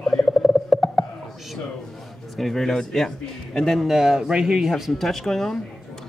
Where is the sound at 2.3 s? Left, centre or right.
Centre.